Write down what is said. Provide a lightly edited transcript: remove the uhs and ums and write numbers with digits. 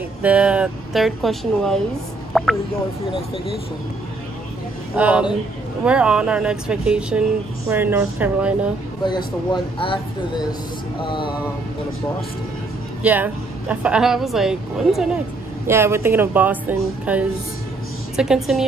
The third question was, Where are you going for your next vacation? We're on it. We're on our next vacation. We're in North Carolina. But I guess the one after this, going to Boston. Yeah, I was like, when's the next? Yeah, we're thinking of Boston because to continue.